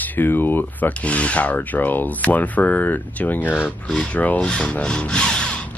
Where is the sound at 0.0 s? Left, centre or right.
Left.